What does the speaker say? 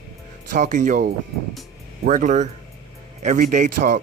Talking your regular, everyday talk.